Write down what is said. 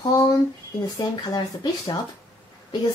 Pawn in the same color as the bishop, because